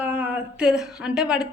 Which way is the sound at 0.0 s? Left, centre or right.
Centre.